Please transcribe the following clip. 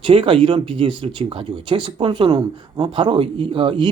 제가 이런 비즈니스를 지금 가지고 제 스폰서는 바로 이